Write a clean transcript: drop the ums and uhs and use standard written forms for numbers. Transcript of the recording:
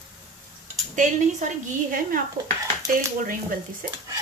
तेल नहीं सॉरी घी है, मैं आपको तेल बोल रही हूँ गलती से।